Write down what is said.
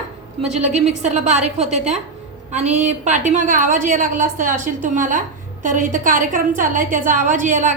म्हणजे लगे मिक्सरला बारीक होते त्या. आणि पाठीमागं आवाज यायला लागला असता असेल तुम्हाला, तर इथं कार्यक्रम चाललाय, त्याचा आवाज यायला.